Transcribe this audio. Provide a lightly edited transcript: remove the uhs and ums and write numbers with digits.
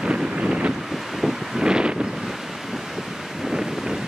(no speech)